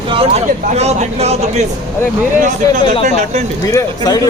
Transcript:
అరే మీరే. మీరే సైడ్.